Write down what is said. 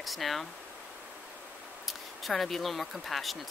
Now. Trying to be a little more compassionate.